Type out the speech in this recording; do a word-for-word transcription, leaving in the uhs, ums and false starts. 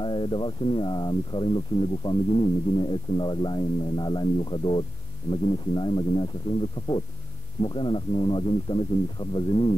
דבר שני, המתחרים לובשים לגופם מגינים, מגיני עצם לרגליים, נעליים מיוחדות, מגיני שיניים, מגיני אשכים וכפפות. כמו כן, אנחנו נוהגים להשתמש במשחת וזלין.